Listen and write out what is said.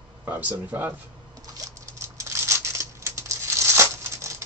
5 of 75.